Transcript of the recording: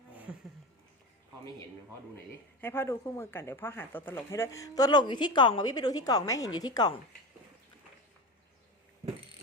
พ่อไม่เห็นพ่อดูหน่อยดิ ให้พ่อดูคู่มือก่อนเดี๋ยวพ่อหาตัวตลกให้ด้วย ตัวตลกอยู่ที่กล่องมาวิไปดูที่กล่องแม่เห็นอยู่ที่กล่อง